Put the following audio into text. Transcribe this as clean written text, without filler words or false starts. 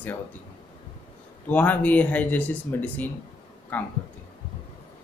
होती है, तो वहाँ भी ये हाइड्रेसिस मेडिसिन काम करती है।